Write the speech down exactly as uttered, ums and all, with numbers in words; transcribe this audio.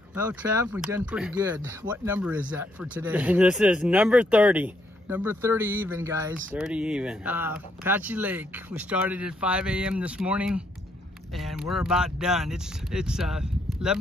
Well, Trav, we've done pretty good. What number is that for today? This is number thirty. Number thirty even, guys. thirty even. Uh, Apache Lake. We started at five A M this morning, and we're about done. It's, it's uh, eleven.